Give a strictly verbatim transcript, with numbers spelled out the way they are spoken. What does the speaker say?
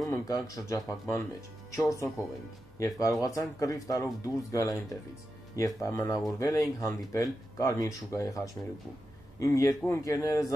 Ընկանք շրջափակման մեջ, չորս հոգով էինք, և կարողացանք կռիվ տալով դուրս գալ այնտեղից, և պայմանավորվել էինք հանդիպել Կարմիր շուկայի խաչմերուկում։ Իմ երկու ընկերները։